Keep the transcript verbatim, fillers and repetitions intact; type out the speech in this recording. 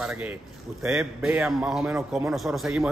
Para que ustedes vean más o menos cómo nosotros seguimos.